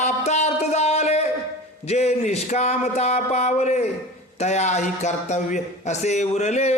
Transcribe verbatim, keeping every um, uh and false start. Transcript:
प्राप्तार्थ झाले, जे निष्कामता पावले, तयाही कर्तव्य असे उरले.